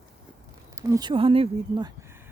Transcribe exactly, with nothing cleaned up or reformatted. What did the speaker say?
Нічого не видно.